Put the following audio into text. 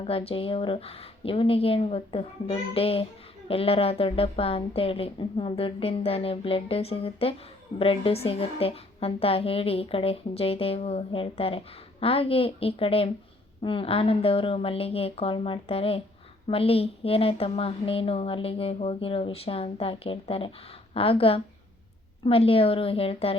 ಆಗ ಜೈ ಅವರು, ಇವನಿಗೇನು ಗೊತ್ತು ದುಡ್ಡೇ ಎಲ್ಲರ ದೊಡ್ಡಪ್ಪ ಅಂತೇಳಿ, ದುಡ್ಡಿಂದನೇ ಬ್ಲಡ್ಡು ಸಿಗುತ್ತೆ, ಬ್ರೆಡ್ಡು ಸಿಗುತ್ತೆ ಅಂತ ಹೇಳಿ ಈ ಕಡೆ ಜಯದೇವ್ ಹೇಳ್ತಾರೆ. ಹಾಗೆ ಈ ಕಡೆ ಆನಂದ್ ಅವರು ಮಲ್ಲಿಗೆ ಕಾಲ್ ಮಾಡ್ತಾರೆ. ಮಲ್ಲಿ, ಏನಾಯ್ತಮ್ಮ ನೀನು ಅಲ್ಲಿಗೆ ಹೋಗಿರೋ ವಿಷಯ ಅಂತ ಕೇಳ್ತಾರೆ. ಆಗ ಮಲ್ಲಿ ಅವರು ಹೇಳ್ತಾರೆ.